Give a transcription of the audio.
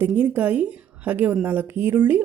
ತೆಂಗಿನಕಾಯಿ, ಹಾಗೆ ಒಂದು 4 ಈರುಳ್ಳಿ.